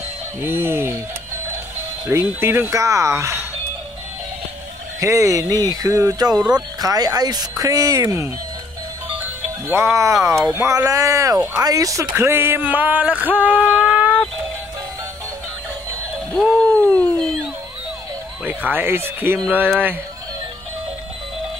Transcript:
นี่ ลิงตีลังกา เฮ้นี่คือเจ้ารถขายไอศครีม ว้าวมาแล้วไอศครีมมาแล้วครับ วู้ ไปขายไอศครีมเลย.